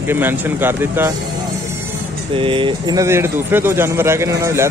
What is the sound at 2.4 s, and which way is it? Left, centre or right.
A man's voice, right.